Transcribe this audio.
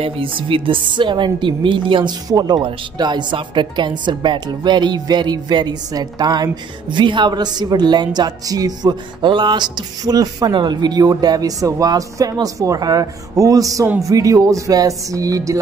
Davis with 70 million followers dies after cancer battle. Very, very, very sad time. We have received Lenja Chief last full funeral video. Davis was famous for her wholesome videos where she